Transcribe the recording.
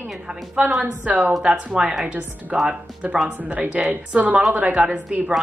And having fun on, so that's why I just got the Bronsun that I did. So the model that I got is the